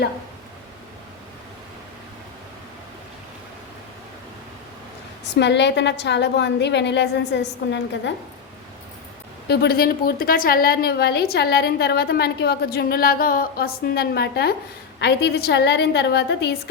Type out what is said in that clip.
Smell అయితే నాకు చాలా బాగుంది. వెనిలా ఎసెన్స్ వేసుకున్నాను కదా. ఇప్పుడు దీన్ని పూర్తిగా చల్లారనివ్వాలి. చల్లారిన తర్వాత మనకి ఒక జున్నులాగా వస్తుందన్నమాట. అయితే ఇది చల్లారిన తర్వాత తీసుకు.